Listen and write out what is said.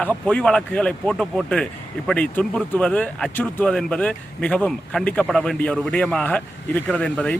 பொய் வழக்குகளை போட்டு போட்டு இப்படி துன்புறுத்துவது, அச்சுறுத்துவது என்பது மிகவும் கண்டிக்கப்பட வேண்டிய ஒரு விடயமாக இருக்கிறது என்பதை.